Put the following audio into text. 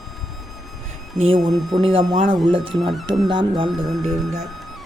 நீ உன் புனிதமான உள்ளத்தில் மட்டும்தான் வாழ்ந்து கொண்டிருந்தாய்.